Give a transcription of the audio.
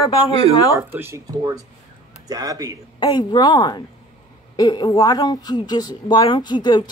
About her health? You are pushing towards diabetes. Hey, Ron, why don't you go